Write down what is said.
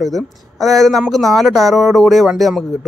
ഇത്. അതായത് നമുക്ക് 4 ടയറോട് കൂടിയ വണ്ടി നമുക്ക് കിട്ടും.